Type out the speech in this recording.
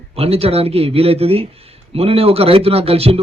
పండించడానికి వీలవుతుంది. మొన్ననే ఒక రైతు నాకు కలిసిండు.